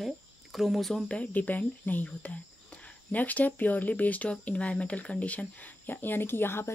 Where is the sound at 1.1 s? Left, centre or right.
Left.